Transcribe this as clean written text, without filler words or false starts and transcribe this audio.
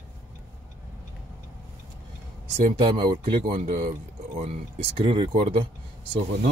Same time I will click on screen recorder. So for now.